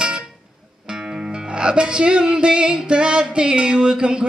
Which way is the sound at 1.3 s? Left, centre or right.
Right.